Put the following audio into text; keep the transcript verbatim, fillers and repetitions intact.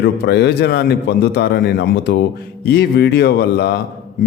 ప్రయోజనాన్ని పొందుతారని నమ్ముతూ ఈ వీడియో వల్ల.